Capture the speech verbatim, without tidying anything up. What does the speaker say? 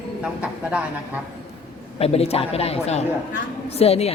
นำกลับก็ได้นะครับ ไปบริจาคก็ได้ก็ เลือก เสื้อนี่。